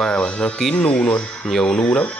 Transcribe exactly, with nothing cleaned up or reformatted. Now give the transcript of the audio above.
Mà nó kín nu luôn, nhiều nu lắm.